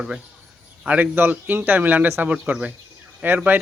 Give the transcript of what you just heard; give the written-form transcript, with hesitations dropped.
করবে, আরেক দল ইন্টার মিলানরে সাপোর্ট করবে। এর বাইরে।